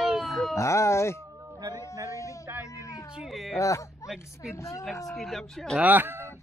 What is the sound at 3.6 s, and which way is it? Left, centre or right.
A woman's voice, left.